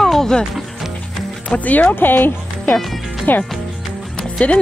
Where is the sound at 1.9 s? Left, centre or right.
Left.